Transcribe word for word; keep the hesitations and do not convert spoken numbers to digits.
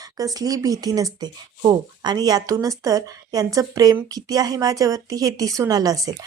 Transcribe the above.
कसलीही भीती नसते. हो, आणि यातूनच तर यांचं प्रेम किती आहे माझ्यावरती हे दिसून आलं असेल.